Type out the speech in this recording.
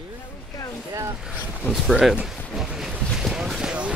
Let's spray it.